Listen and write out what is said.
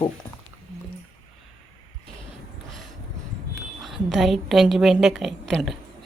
ದೈಟ್ ಒಂಜಿ ಬೆಂಡೆಕಾಯಿ ಇತ್ತುಂಡು.